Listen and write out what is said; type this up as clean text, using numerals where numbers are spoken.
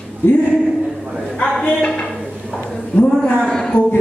Ĩ? Atĩ. Nĩwona.